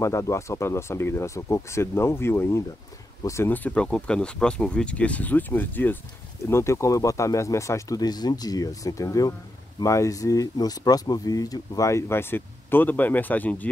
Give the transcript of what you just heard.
Mandar doação para nossa amiga Dona Socorro, que você não viu ainda. Você não se preocupe, porque nos próximos vídeos, que esses últimos dias, não tem como eu botar minhas mensagens tudo em dias, entendeu? Mas nos próximos vídeos vai ser toda a mensagem em dia.